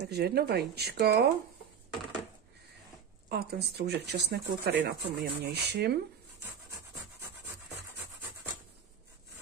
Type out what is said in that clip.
Takže jedno vajíčko a ten stroužek česneku tady na tom jemnějším.